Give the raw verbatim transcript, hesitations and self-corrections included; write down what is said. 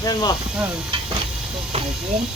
แม่นบ่ เออ ไอ้หู